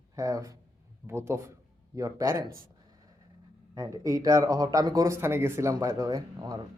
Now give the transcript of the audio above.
Have both of your parents, and এইটার অভাবটা, আমি গোরস্থানে গেছিলাম by the way, আমার।